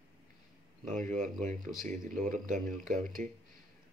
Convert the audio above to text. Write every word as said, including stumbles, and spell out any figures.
Now you are going to see the lower abdominal cavity.